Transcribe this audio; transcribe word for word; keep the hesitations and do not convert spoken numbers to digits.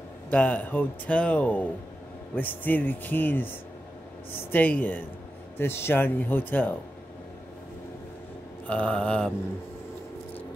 That hotel where Stephen King's stay in, the Shining Hotel. Um.